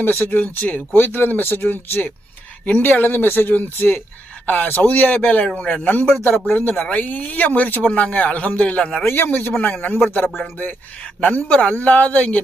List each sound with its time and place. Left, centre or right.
0.3 s speech: left
9.0 s speech: left
9.6 s speech: left